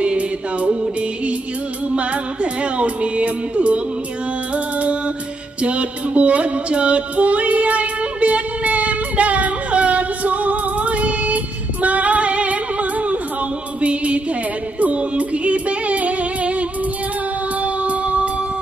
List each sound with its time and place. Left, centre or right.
0.0 s music: right